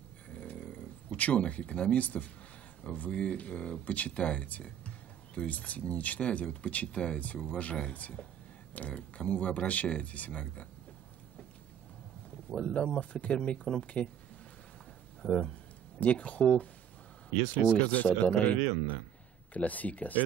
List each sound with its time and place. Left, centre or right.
0.3 s snoring: left
0.7 s speech: left
2.0 s speech: left
4.2 s a sound: left
5.5 s speech: left
7.2 s speech: left
12.7 s speech: left
13.5 s speech: left
15.2 s speech: left
16.0 s speech: left
17.6 s speech: left